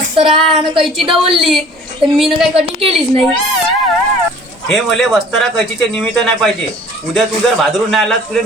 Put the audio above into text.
तर आणि कैची दवडली तर मी ना काही कटिंग केलीच नाही. हे मले वस्त्रा कैचीचे निमित्त नाही पाहिजे. उद्या तू जर भादरून नाही आला, तुला.